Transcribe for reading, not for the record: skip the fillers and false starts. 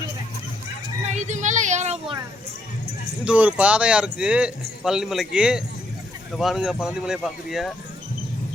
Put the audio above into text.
நான் இது மேல ஏற போறேன். இது ஒரு பாதையாக இருக்குது பழனிமலைக்கு. இந்த பாருங்க, பழனிமலையை பார்க்குறிய.